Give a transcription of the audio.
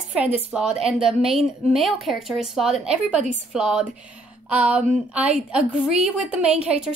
Friend is flawed, and the main male character is flawed, and everybody's flawed. I agree with the main character.